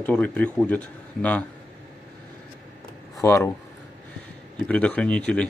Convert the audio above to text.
Который приходит на фару и предохранители.